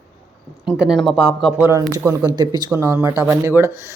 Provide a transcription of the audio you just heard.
ఇంకా నేను మా పాపకు అపోలో నుంచి కొన్ని కొన్ని తెప్పించుకున్నాం అనమాట. అవన్నీ కూడా.